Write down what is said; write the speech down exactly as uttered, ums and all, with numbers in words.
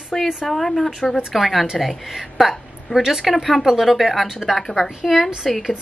So I'm not sure what's going on today, but we're just gonna pump a little bit onto the back of our hand so you can